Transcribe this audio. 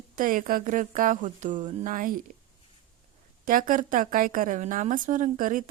चित्त एकाग्र का होतो नाही, त्याकरता काय करावे? नामस्मरण करीत.